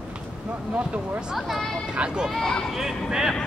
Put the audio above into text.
Not the worst. 行過。